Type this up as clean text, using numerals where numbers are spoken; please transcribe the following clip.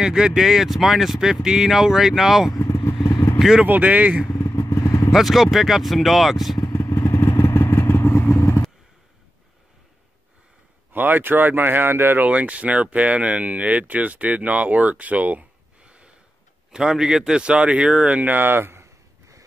A good day. It's minus 15 out right now. Beautiful day. Let's go pick up some dogs. I tried my hand at a lynx snare pen and it just did not work, so time to get this out of here and